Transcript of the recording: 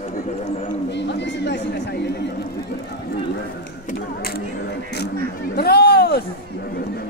Terus.